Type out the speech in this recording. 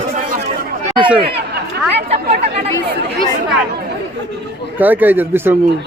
मिसळ काय काय त्यात मिसळ?